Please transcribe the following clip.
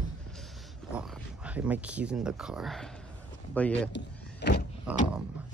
Oh, I have my keys in the car. But yeah.